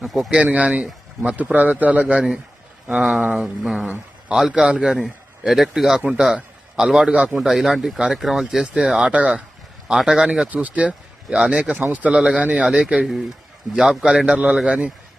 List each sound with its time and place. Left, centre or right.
0.0 s speech: centre
0.3 s a man's voice: centre
7.1 s speech: centre
7.3 s speech: centre
11.8 s speech: centre
12.1 s speech: centre
12.4 s speech: centre
12.6 s speech: centre